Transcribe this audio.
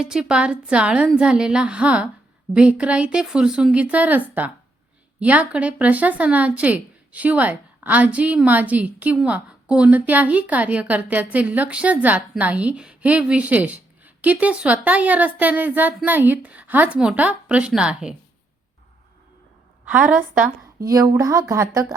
ची पार चाळण झालेला हा भेकराई ते फुरसुंगीचा रस्ता, याकडे प्रशासनाचे शिवाय आजी माजी किंवा कोणत्याही कार्यकर्त्याचे लक्ष जात नाही हे विशेष, की ते स्वतः या रस्त्याने जात नाहीत हाच मोठा प्रश्न आहे. हा रस्ता एवढा घातक.